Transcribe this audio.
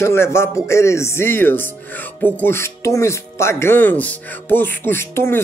Levar por heresias, por costumes pagãos, por costumes.